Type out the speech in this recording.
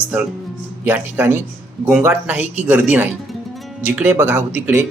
स्थळ. या ठिकाणी गोंगाट नाही की गर्दी नाही. जिकडे बघावं तिकडे.